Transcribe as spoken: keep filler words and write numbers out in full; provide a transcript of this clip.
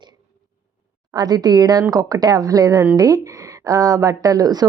అది తీయడానికి ఒక్కటే అవ్వలేదండి బట్టలు. సో.